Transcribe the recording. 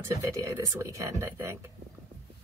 To video this weekend, I think.